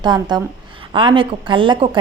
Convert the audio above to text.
వృత్తాంతం ఆమెకు కళ్ళకు.